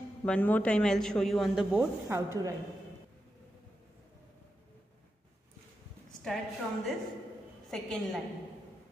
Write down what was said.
One more time I will show you on the board how to write. Start from this second line.